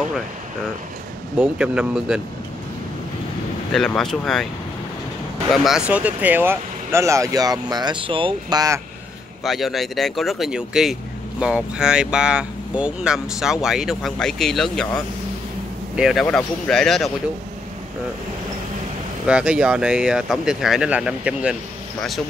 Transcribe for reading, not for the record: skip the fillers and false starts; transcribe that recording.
Rồi. Đó. 450.000. Đây là mã số 2. Và mã số tiếp theo á, đó là giò mã số 3. Và giò này thì đang có rất là nhiều kỳ, 1, 2, 3, 4, 5, 6, 7, nó khoảng 7 kỳ lớn nhỏ, đều đã bắt đầu phúng rễ đó đâu cô chú. Đó. Và cái giò này tổng thiệt hại nó là 500.000, mã số.